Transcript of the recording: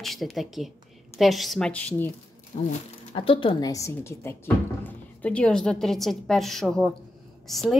Бачите, такі теж смачні. От. А то тонесенькі такі. Тоді ось до 31-го.